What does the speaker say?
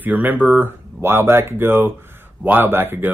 If you remember, a while back ago,